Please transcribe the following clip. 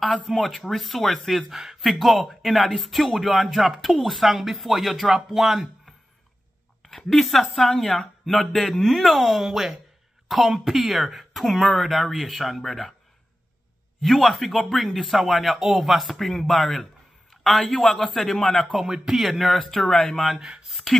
As much resources fi go inna di studio and drop two song before yuh drop one. Dis a song yah nuh deh nowhere compare to Murderation, bredda. Yuh haffi go bring dis a one yah over Spring Barrel. And yuh a go seh di man a come wid pure nursery rhyme and skip.